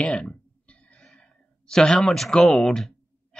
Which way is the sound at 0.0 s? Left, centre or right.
Left.